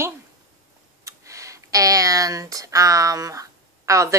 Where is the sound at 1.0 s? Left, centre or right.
Right.